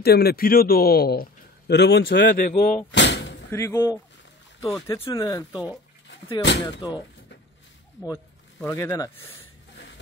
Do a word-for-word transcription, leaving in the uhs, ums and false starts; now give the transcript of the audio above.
때문에 비료도 여러 번 줘야 되고, 그리고 또 대추는 또 어떻게 보면 또 뭐 뭐라고 해야 되나.